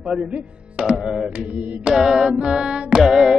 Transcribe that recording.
పాడండి. సారి గ మ గ.